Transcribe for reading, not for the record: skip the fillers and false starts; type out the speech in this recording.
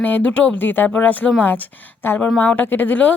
মানে 2টো অবধি। তারপর আসলো মাছ, তারপর মা ওটা কেটে দিল।